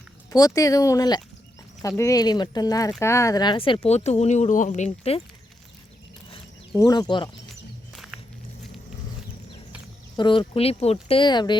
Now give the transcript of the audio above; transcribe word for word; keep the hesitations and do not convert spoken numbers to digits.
போத்து எதுவும் ஊனலை, கம்பி வேலி மட்டும்தான் இருக்கா. அதனால் சரி போத்து ஊனி விடுவோம் அப்படின்ட்டு ஊன போகிறோம். ஒரு ஒரு குழி போட்டு அப்படியே.